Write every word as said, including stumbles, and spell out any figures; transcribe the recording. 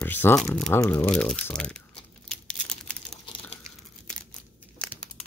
Or something. I don't know what it looks like.